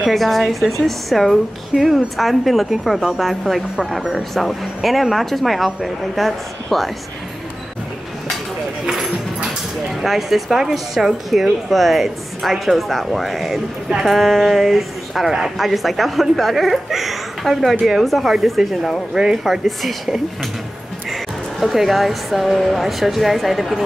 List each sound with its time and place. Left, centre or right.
0.1 s speech: centre
8.8 s speech: centre
21.1 s speech: centre